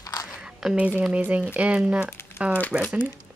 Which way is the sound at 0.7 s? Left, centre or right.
Right.